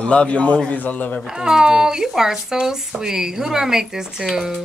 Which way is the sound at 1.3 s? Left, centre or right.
Centre.